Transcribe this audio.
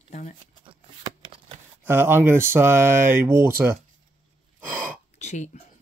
Damn it. I'm going to say water. Cheat.